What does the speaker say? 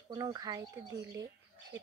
কোনো ঘায়েতে দিলে।